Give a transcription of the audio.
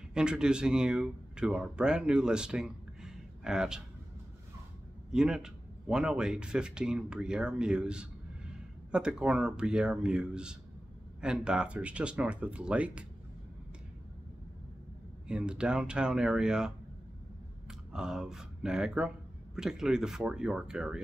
Introducing you to our brand new listing at Unit 108, 15 Bruyere Mews, at the corner of Bruyere Mews and Bathurst, just north of the lake, in the downtown area of Niagara, particularly the Fort York area.